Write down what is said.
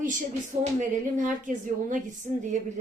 İşe bir son verelim, herkes yoluna gitsin diyebilir.